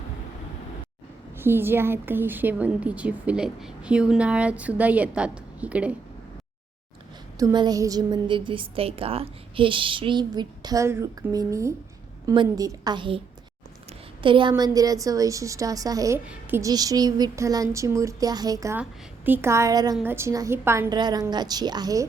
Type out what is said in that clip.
ही जी आहेत काही शेवंतीची फुलं आहेत, ही उन्हाळ्यात सुद्धा येतात इकडे. तुम्हाला हे जे मंदिर दिसतंय का, हे श्री विठ्ठल रुक्मिणी मंदिर आहे. तर या मंदिराचं वैशिष्ट्य असं आहे की जी श्री विठ्ठलांची मूर्ती आहे का, ती काळ्या रंगाची नाही, पांढऱ्या रंगाची आहे.